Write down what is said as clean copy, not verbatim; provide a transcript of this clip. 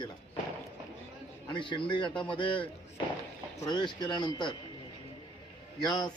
केला आणि शिंदे गटामध्ये प्रवेश केल्यानंतर या.